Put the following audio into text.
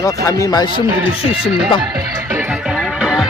감히 말씀드릴 수 있습니다.